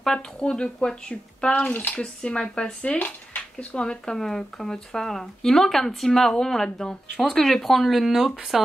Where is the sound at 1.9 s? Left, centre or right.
Left; by 8.0 s centre.